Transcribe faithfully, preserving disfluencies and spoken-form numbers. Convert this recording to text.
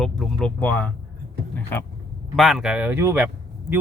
ลบหลุมหลบบ่อ นะครับ บ้านก็อยู่แบบ